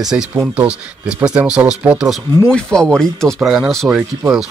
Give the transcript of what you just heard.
6 puntos. Después tenemos a los Potros, muy favoritos para ganar sobre el equipo de los